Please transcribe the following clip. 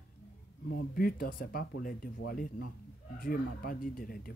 Mon but, c'est pas pour les dévoiler, non. Dieu m'a pas dit de les dévoiler.